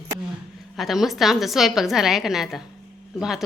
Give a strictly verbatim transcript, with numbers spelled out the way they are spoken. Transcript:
आता मस्त आमचा स्वयंपाक झाला आहे का नाही आता भात.